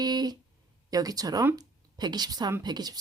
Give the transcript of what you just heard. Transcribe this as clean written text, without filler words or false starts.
여기처럼 123, 124.